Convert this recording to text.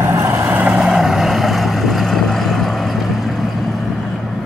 (no speech)